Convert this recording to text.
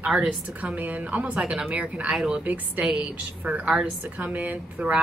Artists to come in, almost like an American Idol, a big stage for artists to come in, thrive.